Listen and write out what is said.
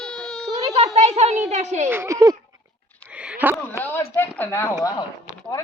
চুরি করতে আইছাও নি দেশে। না।